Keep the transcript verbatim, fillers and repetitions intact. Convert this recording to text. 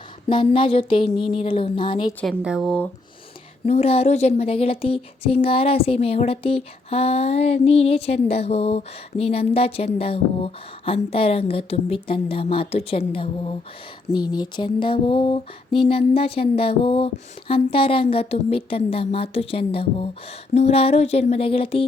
ನನ್ನ ಜೊತೆ ನೀನಿರಲು ನಾನೇ ಚಂದವೋ. ನೂರಾರು ಜನ್ಮದ ಗೆಳತಿ, ಸಿಂಗಾರ ಸೀಮೆ ಒಡತಿ, ಆ ನೀನೇ ಚಂದವೋ, ನಿನ್ನಂದ ಚಂದವೋ, ಅಂತರಂಗ ತುಂಬಿ ತಂದ ಮಾತು ಚಂದವೋ, ನೀನೇ ಚಂದವೋ, ನಿನ್ನಂದ ಚಂದವೋ, ಅಂತರಂಗ ತುಂಬಿ ತಂದ ಮಾತು ಚಂದವೋ, ನೂರಾರು ಜನ್ಮದ ಗೆಳತಿ.